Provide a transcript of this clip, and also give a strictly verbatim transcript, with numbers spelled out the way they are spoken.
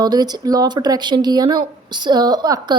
اوہدے وچ law of attraction کی آ نا؟